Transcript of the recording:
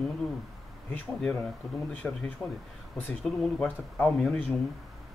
Mundo responderam, né? Todo mundo deixaram de responder. Ou seja, todo mundo gosta ao menos de um.